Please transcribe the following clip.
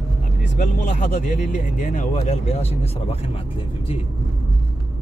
بالنسبة للملاحظه ديالي اللي عندي أنا هو على ال BH الناس راه باقيين معطلين، فهمتي.